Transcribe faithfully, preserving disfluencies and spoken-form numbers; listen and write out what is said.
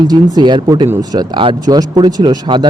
জিন্সে এয়ারপোর্টে নুসরাত। আর যশ পরেছিল সাদা।